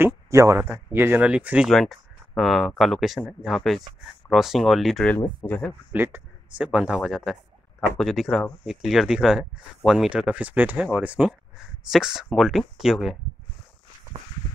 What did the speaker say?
किया हुआ रहता है। ये generally free joint का लोकेशन है जहाँ पे क्रॉसिंग और लीड रेल में जो है प्लेट से बंधा हुआ जाता है। आपको जो दिख रहा होगा ये क्लियर दिख रहा है, 1 मीटर का फिश प्लेट है और इसमें 6 बोल्टिंग किए हुए हैं।